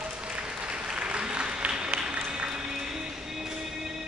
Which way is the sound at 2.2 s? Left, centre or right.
Centre.